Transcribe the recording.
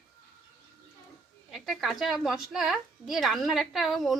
একটা কাঁচা মশলা দিয়ে রান্নার একটা।